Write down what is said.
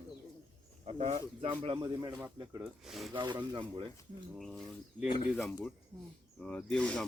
आता जांभळामध्ये मॅडम आपल्याकडं गावरान जांभूळ आहे, लेंडी जांभूळ, देव जांभूळ.